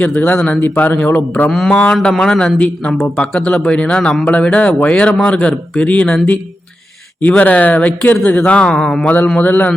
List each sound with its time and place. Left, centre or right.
0.0 s a man's voice: left
1.5 s speech: centre
7.2 s speech: centre
9.0 s a man's voice: left